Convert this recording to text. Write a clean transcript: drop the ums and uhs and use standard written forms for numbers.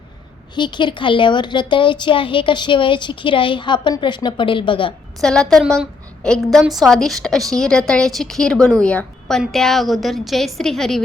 ही खीर खाल्ल्यावर रताळ्याची आहे का शेवयाची खीर आहे हा पण प्रश्न पडेल बघा. चला तर मग एकदम स्वादिष्ट अशी रताळ्याची खीर बनवूया. पण त्या अगोदर जय श्री हरी.